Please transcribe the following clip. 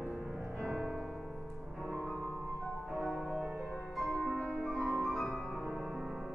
(no speech)